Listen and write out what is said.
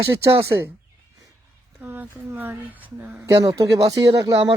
ইচ্ছা আছে? আমাকে মারিস না। কেন? তোকে বাঁচিয়ে রাখলে আমার।